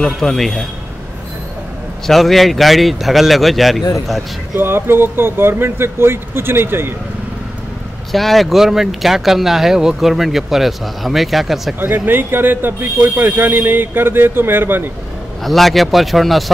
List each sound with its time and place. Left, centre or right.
0.0 s a man's voice: centre
2.0 s speech: centre
4.6 s speech: right
8.1 s speech: centre
11.8 s speech: right
15.4 s speech: centre